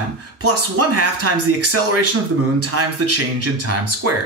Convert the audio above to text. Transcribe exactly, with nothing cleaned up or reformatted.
Plus one half times the acceleration of the moon times the change in time squared.